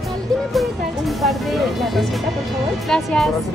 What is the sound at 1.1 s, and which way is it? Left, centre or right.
Speech, centre.